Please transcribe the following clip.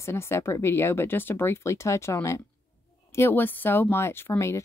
In a separate video, but just to briefly touch on it, it was so much for me to